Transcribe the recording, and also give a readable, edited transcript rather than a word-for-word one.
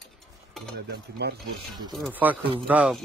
Fac, da.